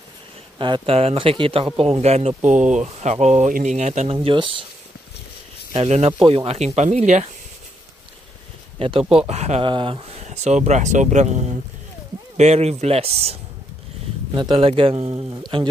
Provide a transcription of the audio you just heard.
At nakikita ko po kung gaano po ako iniingatan ng Diyos. Lalo na po yung aking pamilya. Ito po, sobrang very blessed na talagang ang